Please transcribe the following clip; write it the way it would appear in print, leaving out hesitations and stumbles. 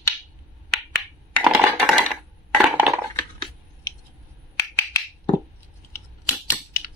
(no speech)